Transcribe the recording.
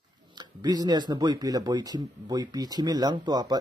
Business na boipi le boipi thim in lang tua pat.